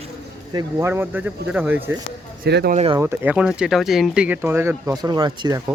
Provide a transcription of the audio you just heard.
সেই গুহার মধ্যে যে পুজোটা হয়েছে সেটা তোমাদেরকে দেখাবো। তো এখন হচ্ছে এটা হচ্ছে এন্ট্রি গেট, তোমাদেরকে দর্শন করাচ্ছি দেখো।